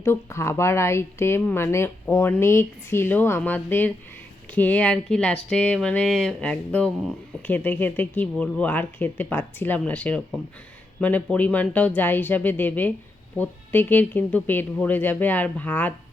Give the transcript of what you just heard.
তো খাবার আইটেম মানে অনেক ছিল আমাদের, খেয়ে আর কি লাস্টে মানে একদম খেতে খেতে কি বলবো আর খেতে পাচ্ছিলাম না সেরকম, মানে পরিমাণটাও যা হিসাবে দেবে প্রত্যেকের কিন্তু পেট ভরে যাবে। আর ভাত।